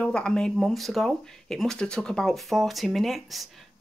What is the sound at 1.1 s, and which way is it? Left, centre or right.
Speech, centre.